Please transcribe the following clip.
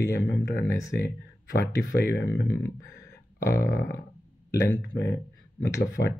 mm रहने से 45 mm length में, मतलब।